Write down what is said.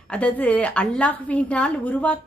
அதாவது அல்லாஹ்வினால் உருவாக்க.